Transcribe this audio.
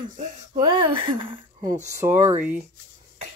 Whoa. Oh, sorry.